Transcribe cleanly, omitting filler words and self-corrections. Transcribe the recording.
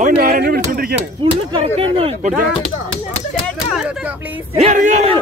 അവൻ ആരെ വിളിച്ചോണ്ടിരിക്കാണ്. ഫുള്ള് കറക്റ്റായിരുന്നു. നീ ഇറങ്ങിയാ.